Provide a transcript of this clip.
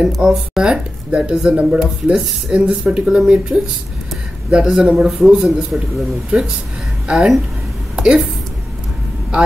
N of mat, that is the number of lists in this particular matrix, that is the number of rows in this particular matrix, and if